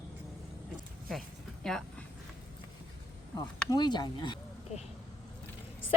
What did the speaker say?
ကဲရ။အော်မွေးကြိုင်ညာ။ ကဲ။